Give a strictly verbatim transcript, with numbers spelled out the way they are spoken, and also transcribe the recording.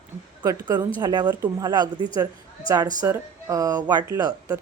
Cut करून झाल्यावर तुम्हाला अगदी जर जाडसर वाटलं तर.